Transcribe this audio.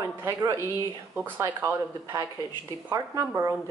IntegraE looks like out of the package. The part number on the